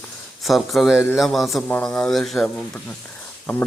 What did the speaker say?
സർക്കാർ എല്ലാ മാസം മുടങ്ങാതെ ക്ഷേമ പെൻഷൻ നമ്മുടെ.